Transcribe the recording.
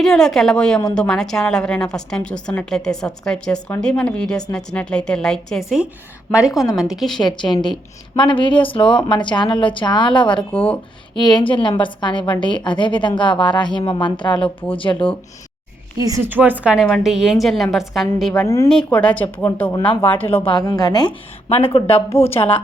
వీడియోలోకి వెళ్ళబోయే ముందు మన ఛానల్ ఎవరైనా ఫస్ట్ టైం చూస్తున్నట్లయితే సబ్స్క్రైబ్ చేసుకోండి. మన వీడియోస్ నచ్చినట్లయితే లైక్ చేసి మరికొంతమందికి షేర్ చేయండి. మన వీడియోస్లో మన ఛానల్లో చాలా వరకు ఈ ఏంజల్ నెంబర్స్ కానివ్వండి, అదేవిధంగా వారాహిమ్మ మంత్రాలు, పూజలు, ఈ స్విచ్ వర్డ్స్ కానివ్వండి, ఏంజల్ నెంబర్స్ కానివ్వండి, ఇవన్నీ కూడా చెప్పుకుంటూ ఉన్నాం. వాటిలో భాగంగానే మనకు డబ్బు చాలా